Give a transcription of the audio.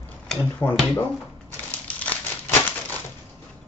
Antoine Bibeau.